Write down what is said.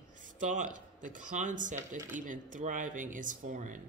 Thought, the concept of even thriving is foreign.